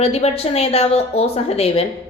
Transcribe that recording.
പ്രതിപക്ഷ നേതാവ് ഒ സഹദേവൻ.